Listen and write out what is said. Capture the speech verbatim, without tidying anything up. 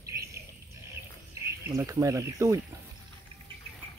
មកនៅខ្មែរតាំងពីទូច។